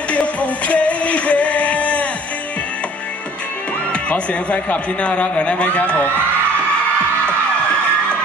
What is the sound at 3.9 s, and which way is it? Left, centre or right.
Speech, left.